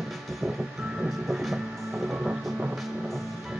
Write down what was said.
(no speech)